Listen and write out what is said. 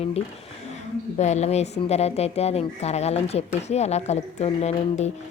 బెల్లం వేసిన తర్వాత అయితే అది కరగాలని చెప్పేసి అలా కలుపుతూ ఉన్నానండి.